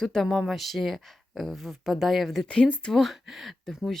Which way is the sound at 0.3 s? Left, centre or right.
Centre.